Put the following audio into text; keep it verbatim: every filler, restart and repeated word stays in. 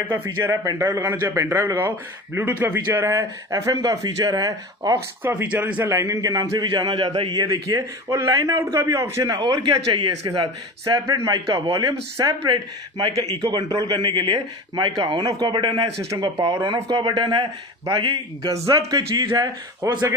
का फीचर है, pen drive लगाना चाहिए पेन ड्राइव लगाओ, ब्लूटूथ का फीचर है, एफ एम का फीचर है, ऑक्स का फीचर है जिसे लाइन इन के नाम से भी जाना जाता है, ये देखिए, और लाइन आउट का भी ऑप्शन है। और क्या चाहिए इसके साथ? सेपरेट माइक का volume, separate mic का इको कंट्रोल करने के लिए माइक का ऑन ऑफ का बटन है, सिस्टम का power on off का बटन है। बाकी गजब की चीज है, हो सके।